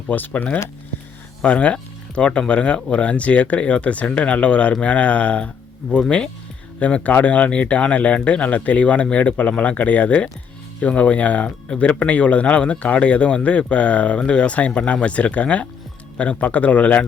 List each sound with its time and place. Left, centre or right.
0.1 s speech: left
1.5 s speech: left